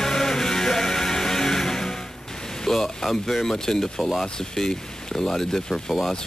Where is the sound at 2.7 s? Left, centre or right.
Centre.